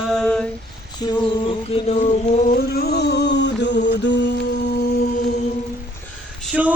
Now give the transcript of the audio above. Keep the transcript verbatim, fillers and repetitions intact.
শুকনো মরু দুদু।